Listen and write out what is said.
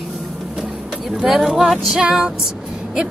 You better watch out. You